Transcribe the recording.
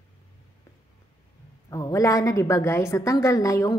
Oh, wala na, 'di ba guys? Natanggal na yung